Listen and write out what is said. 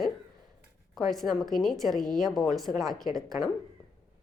കുഴച്ച് നമുക്കിനി ചെറിയ ബോൾസുകളാക്കി എടുക്കണം.